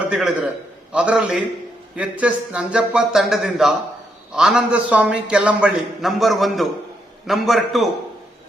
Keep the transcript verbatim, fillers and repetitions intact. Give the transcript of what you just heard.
ಸ್ಪರ್ಧಿಗಳಿದ್ದಾರೆ. ಅದರಲ್ಲಿ H S Nanjappa ತಂಡದಿಂದ Anandaswamy ಕೆಲ್ಲಂಬಳ್ಳಿ number ಒಂದು, ನಂಬರ್ ಟೂ.